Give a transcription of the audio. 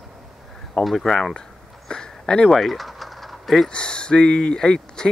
on the ground. Anyway, it's the 18th.